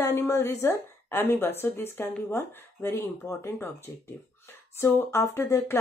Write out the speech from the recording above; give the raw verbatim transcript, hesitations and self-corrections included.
Animal is an amoeba. So this can be one very important objective. So after the class.